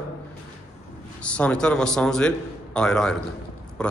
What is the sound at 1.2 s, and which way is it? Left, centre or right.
A man's voice, centre.